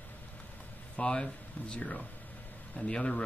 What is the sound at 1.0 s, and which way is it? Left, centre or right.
Speech, left.